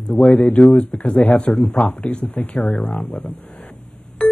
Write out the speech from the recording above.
The way they do is because they have certain properties that they carry around with them.